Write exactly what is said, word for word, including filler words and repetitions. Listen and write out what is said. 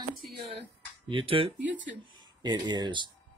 Onto your YouTube. YouTube. It is.